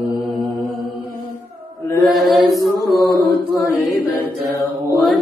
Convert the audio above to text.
لأزور طيبة.